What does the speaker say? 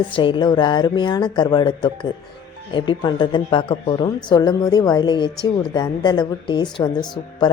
ஸ்டைலில் ஒரு அருமையான கருவாடு தொக்கு எப்படி பண்ணுறதுன்னு பார்க்க போகிறோம். சொல்லும் போதே வாயில் எச்சி ஊறுது, அந்த அளவு டேஸ்ட் வந்து சூப்பராக.